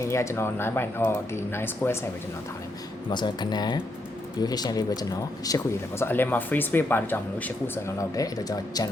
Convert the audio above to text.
ကြီးကကျွန်တော်9 by အော်ဒီ9 square size ပဲကျွန်တော်ထားလိုက်ဒီမှာဆိုရင်ဂဏန်းရိုးရှင်းရှင်းလေးပဲကျွန်တော်၈ခုရေးလိုက်ပါဆိုတော့အလယ်မှာ free space ပါတဲ့ကြောင့်မလို့၈ခုဆိုရင်တော့လောက်တယ်အဲ့တော့ကျွန်တော် jump။